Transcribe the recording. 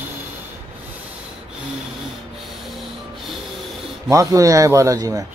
वहाँ क्यों नहीं आए बालाजी में?